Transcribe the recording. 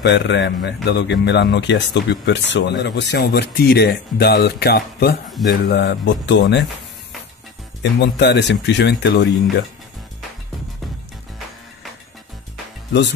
KRM, dato che me l'hanno chiesto più persone. Allora possiamo partire dal cap del bottone e montare semplicemente l'O-ring. Lo